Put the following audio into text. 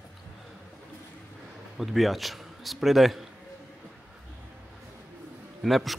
Odbijač spredaj je nepoškodovan.